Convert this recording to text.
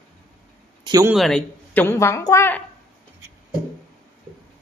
Thiếu người này trống vắng quá.